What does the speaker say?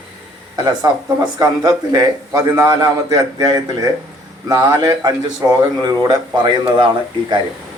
അല്ല, സപ്തമ സ്കന്ധത്തിലെ 14-ാമത്തെ അധ്യായത്തിലെ 4-5 ശ്ലോകങ്ങളിലൂടെ പറയുന്നതാണ് ഈ കാര്യം.